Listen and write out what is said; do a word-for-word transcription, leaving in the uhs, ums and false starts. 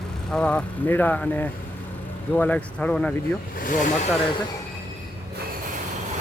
આવા મેળા અને જોવાલાયક સ્થળોના વિડીયો જોવા મળતા રહેશે.